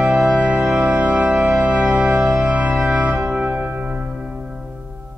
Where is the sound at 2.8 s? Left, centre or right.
Right.